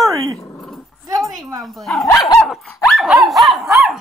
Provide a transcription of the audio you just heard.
Don't eat my blanket.